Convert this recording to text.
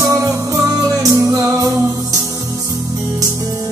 Gonna fall in love.